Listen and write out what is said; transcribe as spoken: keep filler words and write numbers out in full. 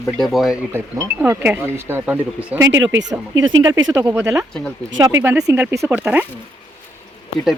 Birthday boy ಈ ಟೈಪ್ನು. Okay ಇಷ್ಟ twenty rupees. Twenty rupees. ಇದು ಸಿಂಗಲ್ ಪೀಸು ತೊಗೋಬೋದಲ್ಲ? Single piece. ಶಾಪಿಗೆ ಬಂದರೆ ಸಿಂಗಲ್ ಪೀಸು ಕೊಡ್ತಾರೆ. ಈ ಟೈಪ್.